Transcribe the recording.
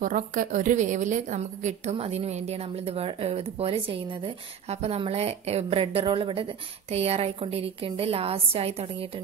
പുറമൊക്കെ ഒരു വേവിൽ നമുക്ക് കിട്ടും. അതിന് വേണ്ടിയാണ് നമ്മൾ ഇതുപോലെ ചെയ്യുന്നത്. അപ്പോൾ നമ്മളെ ബ്രെഡ് റോൾ ഇവിടെ തയ്യാറായിക്കൊണ്ടിരിക്കുന്നുണ്ട്. ലാസ്റ്റായി തുടങ്ങിയിട്ടുണ്ട്.